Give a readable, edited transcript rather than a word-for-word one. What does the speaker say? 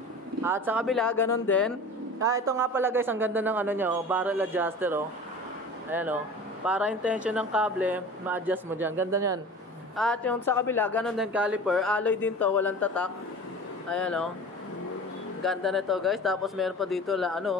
At sa kabila, ganun din. Ito nga pala guys, ang ganda ng ano niya, oh, barrel adjuster, oh. Ayan, oh. Para yung tension ng kable, ma-adjust mo dyan. Ganda niyan. At yung sa kabila, ganun din caliper. Alloy din to, walang tatak. Ayan, oh. Ganda nito guys. Tapos meron pa dito, ano,